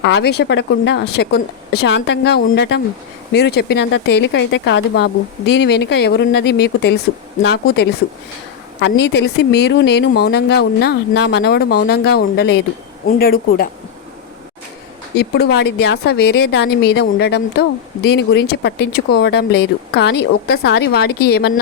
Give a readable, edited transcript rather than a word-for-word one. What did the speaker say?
ఆవేశపడకుండా శాంతంగా ఉండటం మీరు చెప్పినంత తేలిక అయితే కాదు బాబూ. దీని వెనుక ఎవరున్నది మీకు తెలుసు. నాకూ తెలుసు. అన్నీ తెలిసి మీరూ నేనూ మౌనంగా ఉన్నా నా మనవడు మౌనంగా ఉండలేదు. ఉండడు కూడా. ఇప్పుడు వాడి ధ్యాస వేరే దాని మీద ఉండడంతో దీని గురించి పట్టించుకోవడం లేదు. కానీ ఒక్కసారి వాడికి ఏమన్నా.